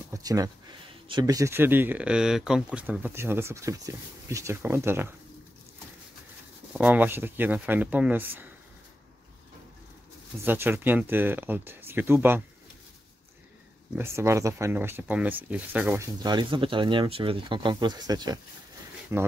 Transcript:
Odcinek. Czy byście chcieli konkurs na 2000 subskrypcji? Piszcie w komentarzach. Mam właśnie taki jeden fajny pomysł. Zaczerpnięty od YouTube'a. Jest to bardzo fajny właśnie pomysł i chcę go właśnie zrealizować, ale nie wiem, czy wy taki konkurs chcecie. No.